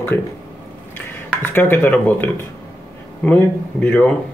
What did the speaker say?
То есть как это работает? Мы берем.